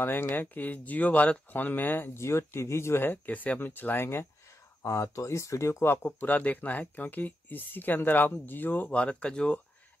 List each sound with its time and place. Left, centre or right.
0.0 s speech: left
2.1 s speech: left
3.3 s speech: left
3.5 s speech: left
6.1 s speech: left
8.8 s speech: left